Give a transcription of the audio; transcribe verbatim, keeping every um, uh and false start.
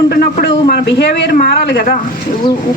ఉంటున్నప్పుడు మన బిహేవియర్ మారాలి కదా. ఉ-.